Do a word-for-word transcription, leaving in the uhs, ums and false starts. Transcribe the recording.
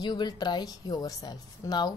You will try yourself. Now.